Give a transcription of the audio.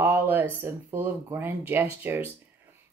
Flawless and full of grand gestures.